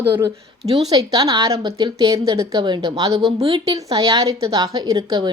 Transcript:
ஒரு ஜூஸைத்தான் ஆரம்பத்தில் தேர்ந்தெடுக்க வேண்டும். அதுவும் வீட்டில் தயாரித்ததாக இருக்க வேண்டும்.